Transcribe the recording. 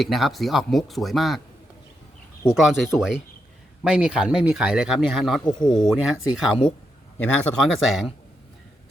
นะครับ สีออกมุกสวยมาก หูกรอนสวยๆ ไม่มีขันไม่มีไขเลยครับเนี่ยฮะน็อตโอ้โหเนี่ยฮะสีขาวมุกเห็นไหมฮะสะท้อนกับแสง